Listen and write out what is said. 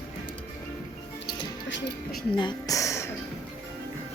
Пошли, пошли. Нет.